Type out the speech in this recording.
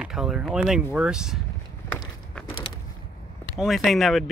Color. Only thing worse, only thing that would